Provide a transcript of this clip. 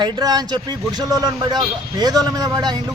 హైడ్రా అని చెప్పి గుడిసెలలో పడి పేదోళ్ళ మీద పడి ఆ ఇండ్లు.